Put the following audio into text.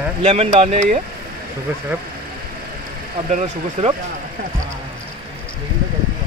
Lemon डालने ये sugar syrup, अब डाल रहा शुगर सिरप।